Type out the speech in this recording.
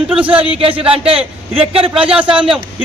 ఇంటిని వీకేసిర్రు అంటే ఇది ఎక్కడి ప్రజాస్వామ్యం?